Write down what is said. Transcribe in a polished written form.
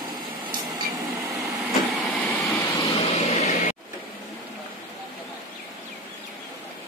(no speech)